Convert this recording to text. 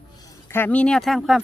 ค่ะ มีแนวทางความ